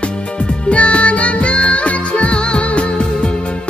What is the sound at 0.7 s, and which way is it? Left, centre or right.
Music, left.